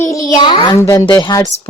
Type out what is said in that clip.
And when they had